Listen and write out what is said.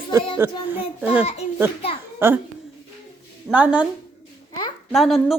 전했다입니다. 나는? 나는.